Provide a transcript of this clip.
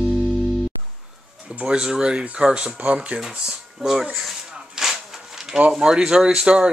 The boys are ready to carve some pumpkins. Look. Oh, Marty's already started.